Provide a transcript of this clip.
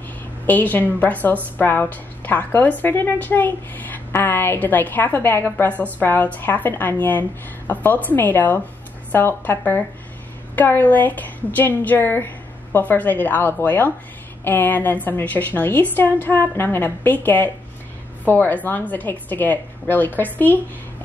Asian Brussels sprout tacos for dinner tonight. I did like half a bag of Brussels sprouts, half an onion, a full tomato, salt, pepper, garlic, ginger. Well, first I did olive oil and then some nutritional yeast on top, and I'm gonna bake it for as long as it takes to get really crispy.